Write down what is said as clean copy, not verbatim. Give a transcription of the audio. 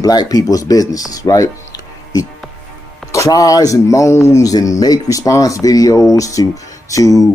Black people's businesses, right? He cries and moans and make response videos to